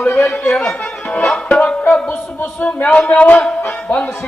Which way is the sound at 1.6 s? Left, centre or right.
Left.